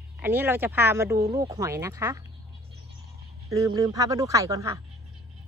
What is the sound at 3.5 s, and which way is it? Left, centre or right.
Speech, centre.